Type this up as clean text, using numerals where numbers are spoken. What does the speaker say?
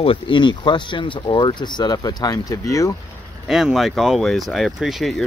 With any questions or to set up a time to view. And like always, I appreciate your